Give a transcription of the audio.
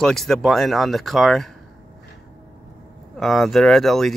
Clicks the button on the car. The red LED.